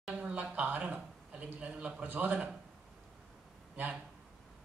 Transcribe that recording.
അതിനുള്ള കാരണം അല്ലെങ്കിൽ അതിനുള്ള പ്രചോദനം ഞാൻ.